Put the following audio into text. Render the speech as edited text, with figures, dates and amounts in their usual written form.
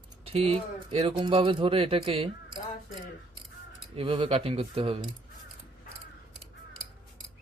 ঠিক এরকমভাবে ধরে এটাকে এভাবে কাটিং করতে হবে।